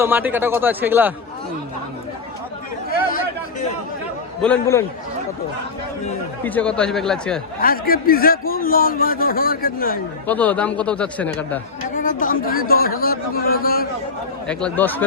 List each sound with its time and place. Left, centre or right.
0.0 s speech: centre
4.4 s speech: centre
6.4 s speech: centre
7.6 s a man's voice: left
10.2 s speech: centre
11.9 s a man's voice: left
14.4 s speech: centre